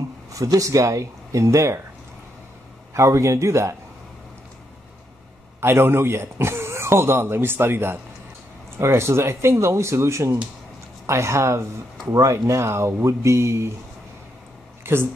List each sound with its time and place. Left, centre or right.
0.3 s speech: right
2.9 s speech: right
5.6 s speech: right
14.8 s speech: right